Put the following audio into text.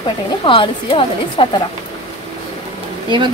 වැටෙන්නේ 444ක්. ඒ වගේ.